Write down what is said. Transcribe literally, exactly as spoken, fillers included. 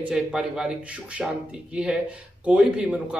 चाहे पारिवारिक सुख शांति की है, कोई भी मनोकामना।